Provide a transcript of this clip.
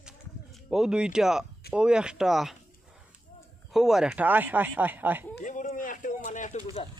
ও দুইটা, ও একটা, হউ আর একটা, আয়, আয়, আয়, আয়।